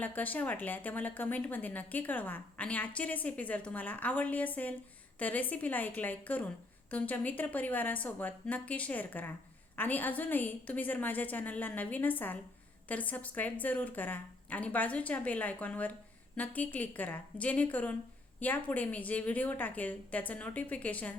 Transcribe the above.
कशा वाटल्या त्या मला कमेंटमध्ये नक्की कळवा. आणि आजची रेसिपी जर तुम्हाला आवडली असेल तर रेसिपीला एक लाईक करून तुमच्या मित्रपरिवारासोबत नक्की शेअर करा. आणि अजूनही तुम्ही जर माझ्या चॅनलला नवीन असाल तर सबस्क्राईब जरूर करा आणि बाजूच्या बेल आयकॉनवर नक्की क्लिक करा, जेणेकरून यापुढे मी जे व्हिडिओ टाकेल त्याचं नोटिफिकेशन.